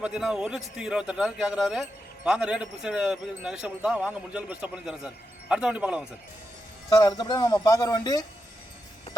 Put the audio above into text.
பார்த்தீங்கன்னா 1,28,000 கேட்குறாரு. வாங்க, ரேட்டு நெகோஷியபிள் தான். வாங்க, முடிஞ்சாலும் பெஸ்ட்டாக பண்ணி தரேன் சார். அடுத்த வண்டி பார்க்கலாம் சார். சார், அடுத்தபடியாக நம்ம பார்க்குற வண்டி.